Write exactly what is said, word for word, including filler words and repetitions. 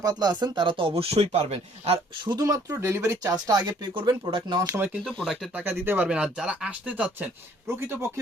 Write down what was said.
পাতলা আছেন তারা তো অবশ্যই পারবেন। আর শুধুমাত্র ডেলিভারি চার্জটা আগে পে করবেন, প্রোডাক্ট নেওয়ার সময় কিন্তু প্রোডাক্টের টাকা দিতে পারবেন। আর যারা আসতে চাচ্ছেন প্রকৃতপক্ষে।